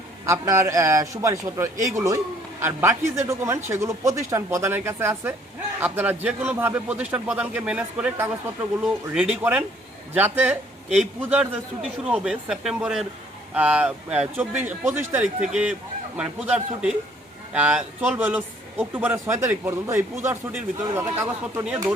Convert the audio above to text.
আপনার সুপারিশপত্র, এইগুলোই। আর বাকি যে ডকুমেন্ট সেগুলো প্রতিষ্ঠান প্রধানের কাছে আছে। আপনারা যে কোনোভাবে প্রতিষ্ঠান প্রধানকে ম্যানেজ করে কাগজপত্রগুলো রেডি করেন, যাতে এই পূজার যে ছুটি শুরু হবে সেপ্টেম্বরের 24-25 তারিখ থেকে, মানে পূজার ছুটি চলবে হলো অক্টোবরের 6 তারিখ পর্যন্ত। এই পূজার ছুটির ভিতরে যাতে কাগজপত্র নিয়ে দৌড়।